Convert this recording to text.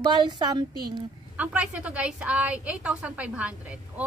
Bal something. Ang price nito guys ay 8,500.